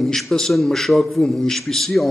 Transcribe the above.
Ինչպես են մշակվում ու ինչպիսի։